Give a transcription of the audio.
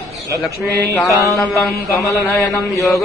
लक्ष्मीकान्तं कमलनयनं योग।